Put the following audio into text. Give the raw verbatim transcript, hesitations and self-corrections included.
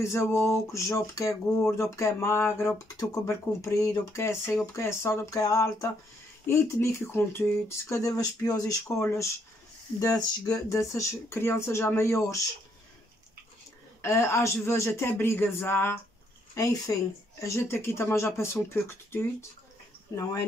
A óculos, ou porque é gorda, ou porque é magra, ou porque tem o cabelo comprido, ou porque é assim, ou porque é assado, ou porque é alta. E temica com tudo, cada vez piores escolas dessas, dessas crianças já maiores. Uh, às vezes até brigas há. Enfim, a gente aqui também já passou um pouco de tudo, não é?